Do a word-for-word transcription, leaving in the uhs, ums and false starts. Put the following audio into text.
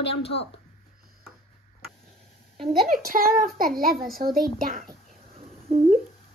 On top. I'm gonna turn off the lever so they die.